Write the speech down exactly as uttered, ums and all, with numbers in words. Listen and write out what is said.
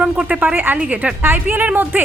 করতে পারে alligator. IPL এর মধ্যে।